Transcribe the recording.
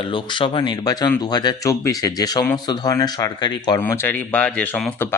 লোকসভা নির্বাচন 2024-এ যে সমস্ত ধরনের সরকারি কর্মচারী বা যে সমস্ত।